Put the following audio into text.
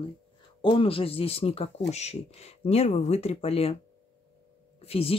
Он уже здесь никакущий. Нервы вытрепали. Физически.